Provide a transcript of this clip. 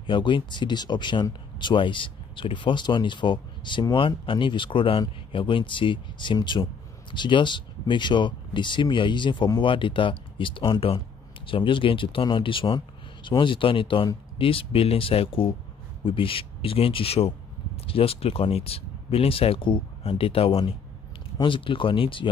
You are going to see this option twice. So the first one is for SIM1, and if you scroll down, you are going to see SIM2. So just make sure the SIM you are using for mobile data is turned on. So I'm just going to turn on this one. So once you turn it on, this billing cycle is going to show. So just click on it, billing cycle and data warning. Once you click on it, you